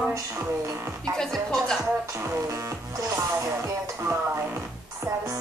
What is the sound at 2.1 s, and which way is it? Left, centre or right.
Music, right.